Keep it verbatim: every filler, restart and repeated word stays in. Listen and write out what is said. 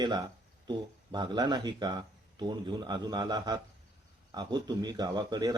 केला तो भागला नाही का? तोंड घेऊन अजून आला आहात? अहो, तुम्ही गावाकडे.